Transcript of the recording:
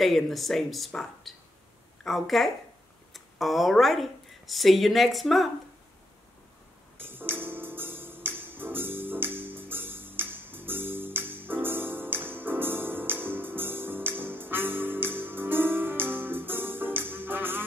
In the same spot. Okay? All righty. See you next month.